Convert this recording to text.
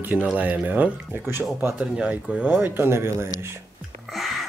Ti nalejem, jo? Jakože opatrně, Ajko, jo? Ať to nevyleješ.